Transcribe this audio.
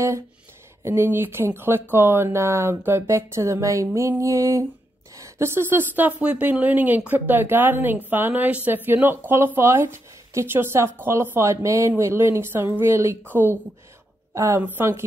And then you can click on go back to the main menu. This is the stuff we've been learning in crypto gardening, whānau. So if you're not qualified, get yourself qualified, man. We're learning some really cool, funky